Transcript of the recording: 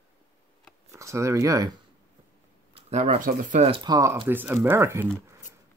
So there we go. That wraps up the first part of this American